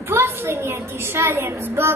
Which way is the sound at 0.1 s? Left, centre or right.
Right.